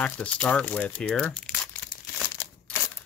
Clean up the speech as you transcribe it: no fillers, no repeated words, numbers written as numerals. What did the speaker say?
To start with here.